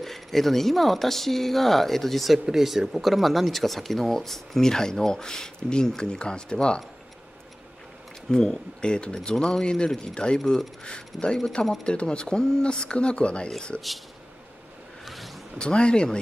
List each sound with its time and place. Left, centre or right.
0.0 s speech: centre
8.3 s speech: centre
15.0 s vehicle: centre
15.5 s speech: centre